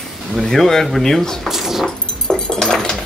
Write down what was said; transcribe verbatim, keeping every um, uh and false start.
Ik ben heel erg benieuwd.